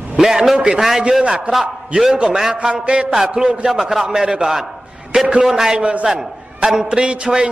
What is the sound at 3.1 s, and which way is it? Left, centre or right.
Speech, centre.